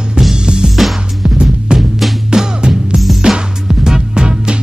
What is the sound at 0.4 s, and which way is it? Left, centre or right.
Music, right.